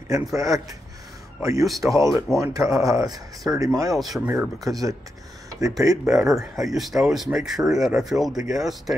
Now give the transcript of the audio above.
In fact, I used to haul it one to 30 miles from here because they paid better. I used to always make sure that I filled the gas tank.